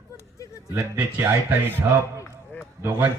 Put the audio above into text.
लड्डेची आयत आणि ढप दोघांची.